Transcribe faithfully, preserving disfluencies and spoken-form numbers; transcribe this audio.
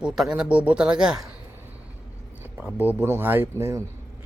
Putang ina, bobo talaga. Napakabobo nung hayop na yun.